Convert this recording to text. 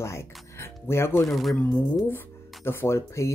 Like, we are going to remove the foil paper.